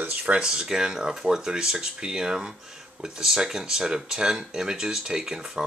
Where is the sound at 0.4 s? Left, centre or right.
Centre.